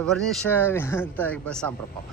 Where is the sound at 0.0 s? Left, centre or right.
Centre.